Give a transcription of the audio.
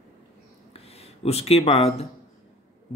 उसके बाद।